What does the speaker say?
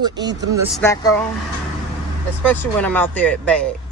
Eat them to snack on, especially when I'm out there at bag.